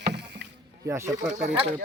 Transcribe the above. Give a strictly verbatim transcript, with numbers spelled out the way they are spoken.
की अशा प्रकारे इथं.